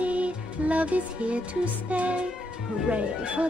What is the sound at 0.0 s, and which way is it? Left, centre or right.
Music, right.